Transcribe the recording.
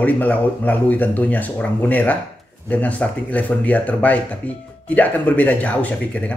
Melalui tentunya seorang Bonera dengan starting eleven dia terbaik, tapi tidak akan berbeda jauh saya pikir dengan